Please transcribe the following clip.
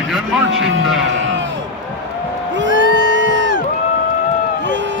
Marching Band.